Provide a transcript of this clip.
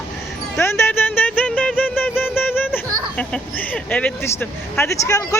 Dönder dönder dönder dönder dönder dönder. Evet, düştüm. Hadi çıkalım. Koş.